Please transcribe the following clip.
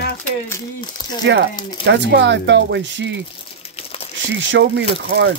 After these should Yeah, that's why I felt when she showed me the card.